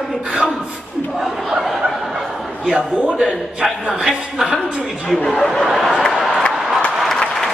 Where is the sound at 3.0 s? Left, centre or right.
Centre.